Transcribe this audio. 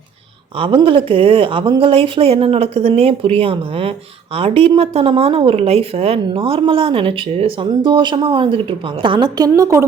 அவங்களுக்கு அவங்க லைஃப்பில் என்ன நடக்குதுன்னே புரியாமல் அடிமைத்தனமான ஒரு லைஃப்பை நார்மலாக நினச்சி சந்தோஷமாக வாழ்ந்துக்கிட்டு இருப்பாங்க. தனக்கு என்ன கொடுமை.